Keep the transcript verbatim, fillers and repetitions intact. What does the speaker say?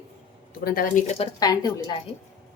तोपर्यंत आता मी इकडे परत पॅन ठेवलेला आहे.